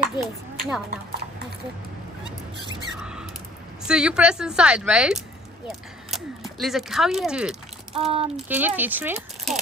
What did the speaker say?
This. No. So you press inside, right? Yep. Lisa, how you do it? Can you teach me?